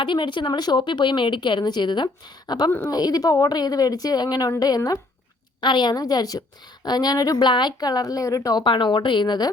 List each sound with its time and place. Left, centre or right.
0.0 s a woman's voice: left
5.5 s a woman's voice: left
8.6 s a woman's voice: left